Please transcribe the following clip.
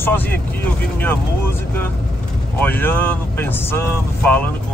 Sozinho aqui, ouvindo minha música, olhando, pensando, falando com